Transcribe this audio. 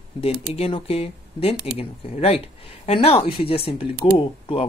then again okay, then again okay, right? And now if you just simply go to our